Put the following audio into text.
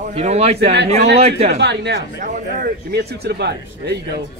He don't like that. He don't like that. To the body now. Give me a two to the body. There you go.